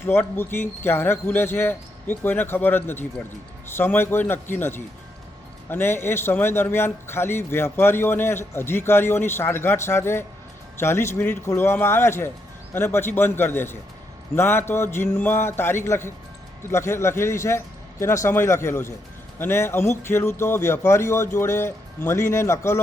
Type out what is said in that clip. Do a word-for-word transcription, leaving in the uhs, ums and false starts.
Slot booking ક્યારે ખુલે છે એ કોઈને ખબર જ નથી પડતી. સમય કોઈ નક્કી નથી અને એ સમય દરમિયાન ખાલી વેપારીઓને અધિકારીઓની સાંઠગાંઠ સાથે ચાલીસ મિનિટ ખોલવામાં આવે છે અને પછી બંધ કરી દે છે. ના તો જીનમાં તારીખ લખે લખે લખેલી છે કે ના સમય લખેલો છે અને અમુક ખેડૂતો વેપારીઓ જોડે મળીને નકલો.